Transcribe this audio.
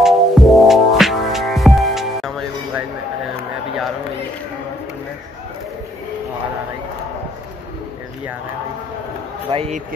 अस्सलाम वालेकुम गाइस, मैं अभी जा रहा हूँ ईद नमाज़ पढ़ने। आवाज़ आ गई, ये भी आ गया भाई। भाई ईद के।